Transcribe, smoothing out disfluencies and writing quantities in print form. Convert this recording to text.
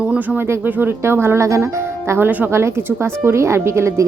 কোনো সময় দেখবে শরীরটাও ভালো লাগে না, তাহলে সকালে কিছু কাজ করি আর বিকেলের দিকে।